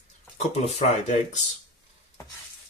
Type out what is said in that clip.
A couple of fried eggs.